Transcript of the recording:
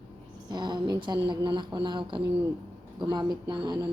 Kaya minsan nagnanakaw-nakaw kaming gumamit ng ano.